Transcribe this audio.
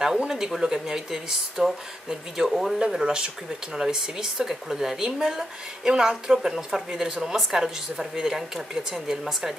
Uno è di quello che mi avete visto nel video haul, ve lo lascio qui per chi non l'avesse visto, che è quello della Rimmel, e un altro, per non farvi vedere solo un mascara, ho deciso di farvi vedere anche l'applicazione del mascara di